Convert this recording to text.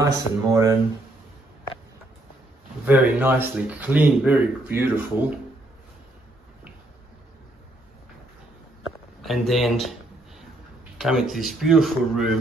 Nice and modern, very nicely clean, very beautiful. And then coming to this beautiful room.